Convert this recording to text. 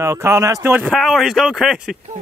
Oh, Colin has too much power. He's going crazy.